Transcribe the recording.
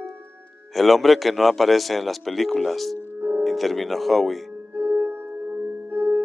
El hombre que no aparece en las películas, intervino Howie.